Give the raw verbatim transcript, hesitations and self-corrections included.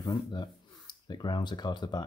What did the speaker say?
That, that grounds the car to the back.